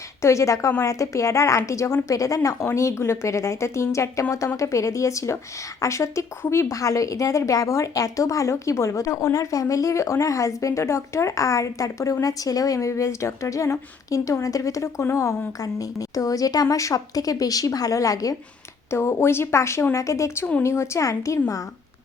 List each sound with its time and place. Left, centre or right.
0.2 s a woman's voice: left
18.9 s a woman's voice: left